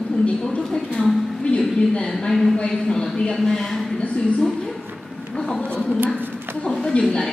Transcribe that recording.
Thương những cấu trúc khác nhau, ví dụ như là microwave hoặc là tia gamma thì nó xuyên suốt hết, nó không có tổn thương mắt, nó không có dừng lại.